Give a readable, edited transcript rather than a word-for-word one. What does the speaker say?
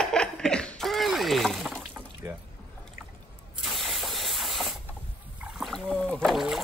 Charlie! Yeah. Whoa.